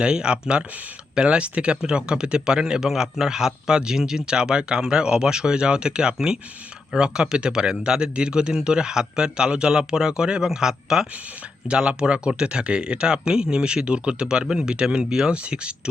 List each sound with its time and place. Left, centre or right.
0.0 s speech: centre